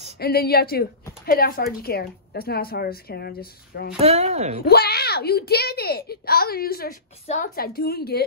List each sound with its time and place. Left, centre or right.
0.2 s a child's voice: left
4.0 s speech: right
4.6 s a child's voice: left